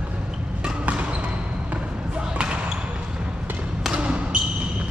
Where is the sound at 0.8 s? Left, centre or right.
Right.